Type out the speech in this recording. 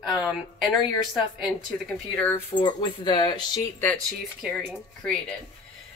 Enter your stuff into the computer with the sheet that Chief Carey created.